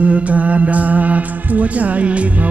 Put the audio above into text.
กานดาหัวใจ